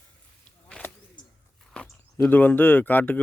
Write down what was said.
இது வந்து காட்டுக்கு.